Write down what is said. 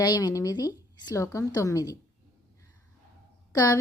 అధ్యాయం 8, శ్లోకం 9.